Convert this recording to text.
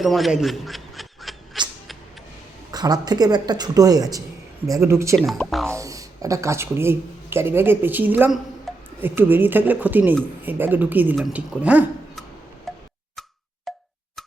তোমার ব্যাগে। খাড়ার থেকে ব্যাগটা ছোটো হয়ে গেছে, ব্যাগে ঢুকছে না। একটা কাজ করি, এই ক্যারি ব্যাগে পেঁচিয়ে দিলাম, একটু বেরিয়ে থাকলে ক্ষতি নেই, এই ব্যাগে ঢুকিয়ে দিলাম ঠিক করে। হ্যাঁ।